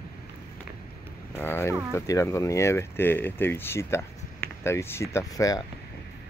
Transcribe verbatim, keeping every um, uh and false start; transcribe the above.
Ay, me está tirando nieve este, este bichita. Esta bichita fea.